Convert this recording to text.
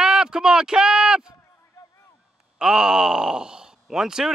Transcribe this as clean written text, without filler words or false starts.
Cap, come on, Cap! Oh, 1-2.